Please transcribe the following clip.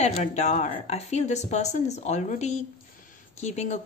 Their radar. I feel this person is already keeping a